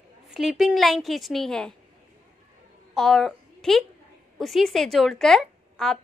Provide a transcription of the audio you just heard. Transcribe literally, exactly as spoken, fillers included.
Sleeping line खींचनी है और ठीक उसी से जोड़कर आप।